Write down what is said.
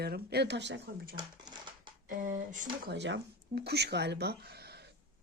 Ya da tavşan koymayacağım. Şunu koyacağım. Bu kuş galiba.